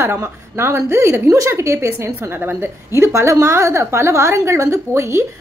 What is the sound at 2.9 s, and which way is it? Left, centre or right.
A woman's voice, right.